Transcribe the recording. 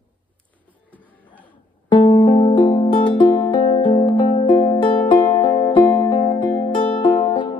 (no speech)